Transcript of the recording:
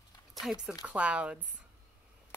Types of clouds.